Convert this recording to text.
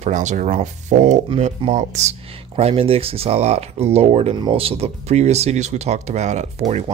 Pronounce it wrong. Falmouth's crime index is a lot lower than most of the previous cities we talked about at 41.